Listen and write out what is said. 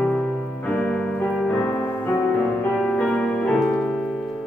(no speech)